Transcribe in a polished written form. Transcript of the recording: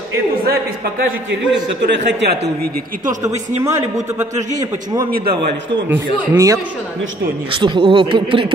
Эту запись покажете людям, которые хотят увидеть. И то, что вы снимали, будет подтверждение, почему вам не давали. Что вам не ясно? Нет. Ну что нет? Что,